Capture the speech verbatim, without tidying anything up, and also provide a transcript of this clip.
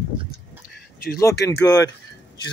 She's looking good. She's